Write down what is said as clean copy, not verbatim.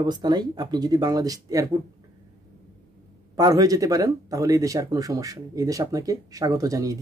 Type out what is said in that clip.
ব্যবস্থা নাই। আপনি যদি বাংলাদেশ এয়ারপোর্ট পার হয়ে যেতে পারেন তাহলে এই দেশে আর কোনো সমস্যা নেই, এই দেশ আপনাকে স্বাগত জানিয়ে।